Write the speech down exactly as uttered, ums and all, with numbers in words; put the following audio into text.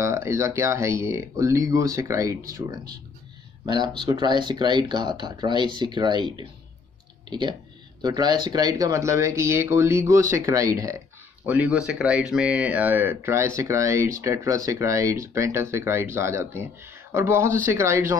Is a क्या है ये? Oligosaccharide students. मैंने आपको उसको ट्राइसेक्राइड कहा था, ट्राइसेक्राइड, ठीक है। तो ट्राइसेक्राइड का मतलब है कि ये एक ओलिगोसेक्राइड है। ओलिगोसेक्राइड्स में ट्राइसेक्राइड्स, टेट्रासेक्राइड्स, पेंटासेक्राइड्स आ जाते हैं और बहुत से सेक्राइड्स।